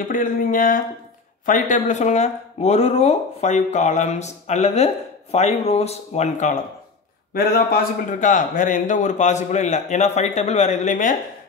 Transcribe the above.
எப்படி எழுதுவீங்க? 5 டேபிள் சொல்லுங்கள். ஒரு ரோ 5 காலம்ஸ் அல்லது 5 ரோஸ் 1 காலம். வேறு ஏதாவது பாசிபிள் இருக்கா? வேறு எந்த ஒரு பாசிபிளும் இல்லை. ஏன்னா 5 டேபிள் வேறு எதுலேயுமே.